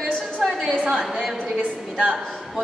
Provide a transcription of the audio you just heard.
순서에 대해서 안내해 드리겠습니다.